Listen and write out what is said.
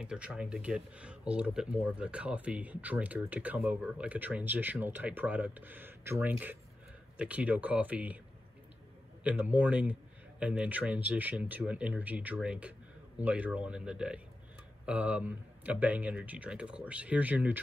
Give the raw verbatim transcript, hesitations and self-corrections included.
They're trying to get a little bit more of the coffee drinker to come over, like a transitional type product. Drink the keto coffee in the morning and then transition to an energy drink later on in the day. Um, a Bang energy drink, of course. Here's your nutrition.